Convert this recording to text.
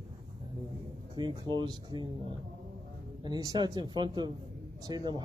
Clean clothes, clean. And he sat in front of Sayyidina.